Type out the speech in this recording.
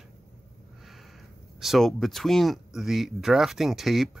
So between the drafting tape